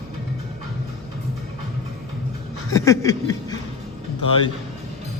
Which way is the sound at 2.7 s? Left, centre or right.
Centre.